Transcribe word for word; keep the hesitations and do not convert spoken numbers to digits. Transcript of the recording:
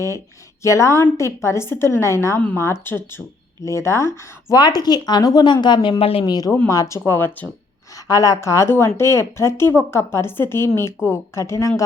ఎలాంటి పరిస్థితులనైనా మార్చొచ్చు, లేదా వాటికి అనుగుణంగా మిమ్మల్ని మీరు మార్చుకోవచ్చు. అలా కాదు అంటే ప్రతి ఒక్క పరిస్థితి మీకు కఠినంగా.